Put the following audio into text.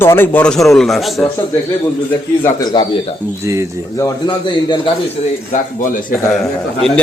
তো অনেক বড় সড় উলান আসছে। দর্শক দেখলেই বুঝবে যে কি জাতের গাভী এটা। জি জি, যে অরিজিনাল যে ইন্ডিয়ান গাভী সেটা যাক বলে সেটা।